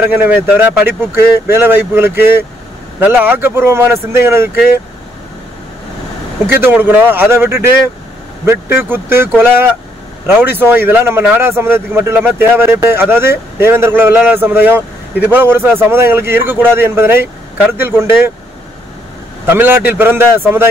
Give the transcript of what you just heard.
இறங்கணுமே தவிர படிப்புக்கு, வேலை வாய்ப்புகளுக்கு, நல்ல ஆக்கப்பூர்வமான சிந்தைகளுக்கு முக்கியத்துவம் கொடுக்கணும். அதை விட்டுட்டு வெட்டு, குத்து, கொலை, ரவுடிசம் இதெல்லாம் நம்ம நாடா சமுதாயத்துக்கு மட்டும் இல்லாமல் தேவை, அதாவது தேவேந்திர குல வெள்ளாளர் சமுதாயம், இது போல ஒரு சில சமுதாயங்களுக்கு இருக்கக்கூடாது என்பதனை கருத்தில் கொண்டு தமிழ்நாட்டில் பிறந்த சமுதாய.